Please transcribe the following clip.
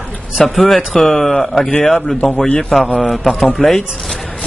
Ça peut être agréable d'envoyer par template.